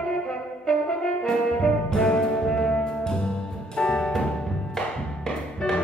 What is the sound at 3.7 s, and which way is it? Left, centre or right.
Music, left.